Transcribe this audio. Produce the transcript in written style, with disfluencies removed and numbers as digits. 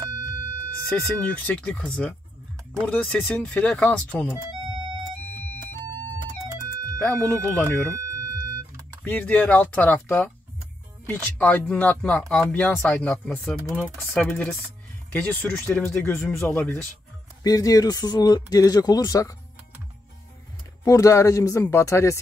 Sesin yükseklik hızı. Burada sesin frekans tonu. Ben bunu kullanıyorum. Bir diğer alt tarafta iç aydınlatma, ambiyans aydınlatması. Bunu kısabiliriz. Gece sürüşlerimizde gözümüzü alabilir. Bir diğer husus gelecek olursak, burada aracımızın batarya